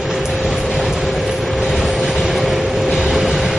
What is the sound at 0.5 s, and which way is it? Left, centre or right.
Vehicle, centre.